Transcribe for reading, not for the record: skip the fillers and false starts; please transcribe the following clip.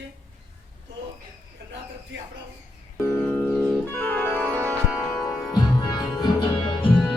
તો એમના તરફથી આપણા.